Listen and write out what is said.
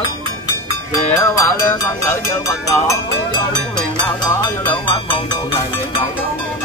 Triệu và lê thân tử như Phật tổ, vô biến phiền não đó vô lượng pháp môn tu thầy nguyện độ.